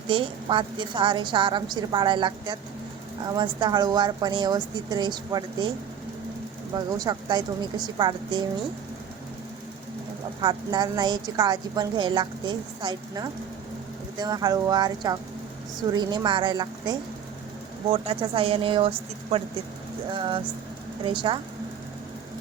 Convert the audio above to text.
ते 5 ते 6 रेषा आरामशीर पाडायला लागतात. मस्त हळूवारपणे व्यवस्थित रेष पडते. बघू शकताय तुम्ही कशी पाडते मी. फाटणार नाही याची काळजी पण घ्यायला लागते. साईडनं एकदम हळूवार सुरीने मारायला लागते. बोटाच्या साह्याने व्यवस्थित पडते रेषा.